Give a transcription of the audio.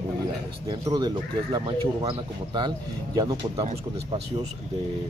Comunidades. Dentro de lo que es la mancha urbana como tal, ya no contamos con espacios de